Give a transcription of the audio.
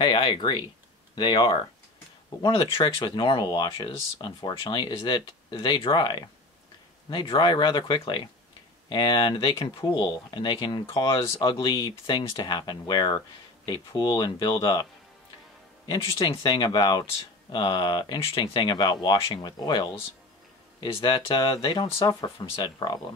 Hey, I agree. They are. But one of the tricks with normal washes, unfortunately, is that they dry. And they dry rather quickly. And they can pool, and they can cause ugly things to happen where they pool and build up. Interesting thing about washing with oils is that they don't suffer from said problem.